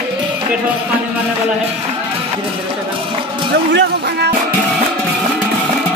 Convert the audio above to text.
देखो पानी मारने वाला है धीरे धीरे।